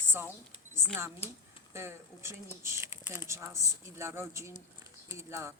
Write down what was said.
Są z nami, uczynić ten czas i dla rodzin, i dla